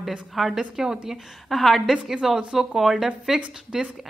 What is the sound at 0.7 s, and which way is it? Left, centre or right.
Speech, centre.